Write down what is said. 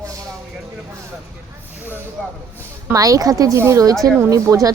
Mic হাতে যিনি রয়েছেন উনি বোঝাচ্ছেন।